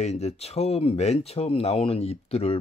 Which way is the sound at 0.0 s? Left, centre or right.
Left.